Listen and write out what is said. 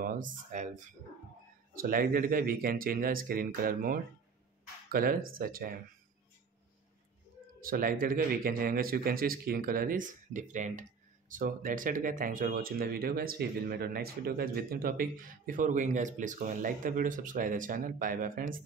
Yourself. So like that guys, we can change our screen color mode, color such as. So like that guys, we can change, guys. You can see screen color is different. So that's it guys, thanks for watching the video guys. We will meet on next video guys with new topic. Before going guys, please go and like the video, subscribe the channel. Bye bye friends.